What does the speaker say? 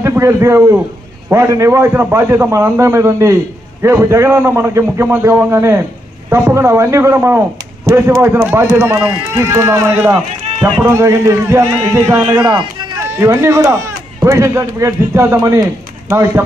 Certificates లేవు, వాటిని ఇవ్వాల్సిన బాధ్యత మనందరి మీద ఉంది. రేపు జగనన్న మనకి ముఖ్యమంత్రి అవ్వగానే తప్పకుండా అవన్నీ కూడా మనం చేసేవాల్సిన బాధ్యత మనం తీసుకుందామని కూడా చెప్పడం జరిగింది. విజయసాయి కూడా ఇవన్నీ కూడా పొజిషన్ సర్టిఫికేట్స్ ఇచ్చేద్దామని నాకు.